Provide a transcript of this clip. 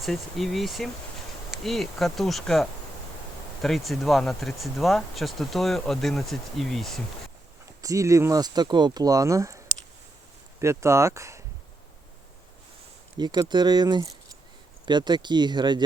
8 і катушка 32 на 32 частотою 11,8. Цілі в нас такого плана. П'ятак Екатерини, п'ятаки.